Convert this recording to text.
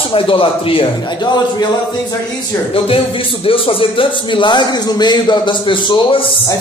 Na idolatria. In idolatry, a lot of things are easier. Eu tenho visto Deus fazer tantos milagres no meio das pessoas.